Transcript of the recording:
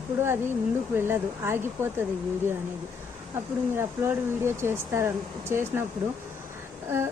అది ముందుకు వెళ్ళదు, ఆగిపోతుంది వీడియో అనేది. అప్పుడు మీరు అప్లోడ్ వీడియో చేసినప్పుడు.